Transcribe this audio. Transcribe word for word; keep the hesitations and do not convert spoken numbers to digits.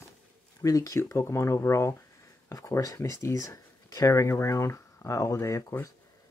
Really cute Pokemon overall. Of course, Misty's carrying around uh, all day, of course.